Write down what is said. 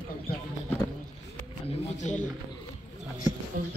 कविता लिएर आउनुहोस्। अनि म चाहिँ कविता।